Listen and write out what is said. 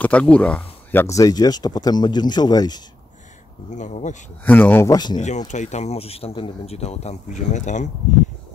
Ta góra. Jak zejdziesz, to potem będziesz musiał wejść. No właśnie. No właśnie. Idziemy obczaić tam, może się tamtędy będzie dało, tam pójdziemy, tam.